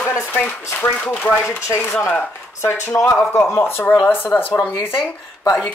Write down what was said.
We're going to sprinkle grated cheese on it. So tonight I've got mozzarella, so that's what I'm using. But you